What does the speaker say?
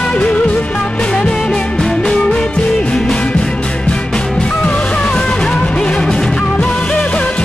I use my feminine ingenuity. Oh, how I love him. I love his.